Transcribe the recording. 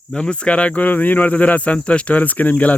ನಮಸ್ಕಾರ ಗುರು, ನೀವು ನೋಡ್ತಿದ್ದೀರಾ ಸಂತೋಷ್ ಸ್ಟೋರೀಸ್ಗೆ ನಿಮಗೆಲ್ಲ.